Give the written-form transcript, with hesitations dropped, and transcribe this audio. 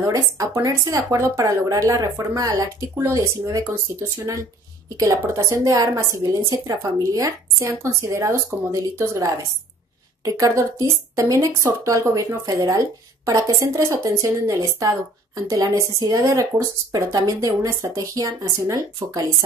A ponerse de acuerdo para lograr la reforma al artículo 19 constitucional y que la portación de armas y violencia intrafamiliar sean considerados como delitos graves. Ricardo Ortiz también exhortó al gobierno federal para que centre su atención en el Estado, ante la necesidad de recursos, pero también de una estrategia nacional focalizada.